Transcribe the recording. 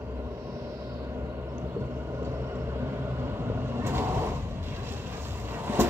(no speech)